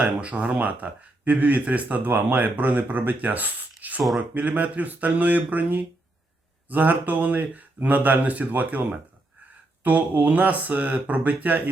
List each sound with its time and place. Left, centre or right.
0.0 s speech: right